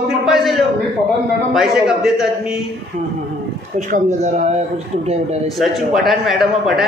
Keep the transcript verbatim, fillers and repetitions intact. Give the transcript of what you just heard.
फिर पैसे लो. मी पठाण मॅडम. पैसे कब देतात मी? हाँ हाँ हाँ कुछ कम ज़्यादा रहा है, कुछ टूटे वूटे रहे. सचिव पठाण मॅडम, पठाण.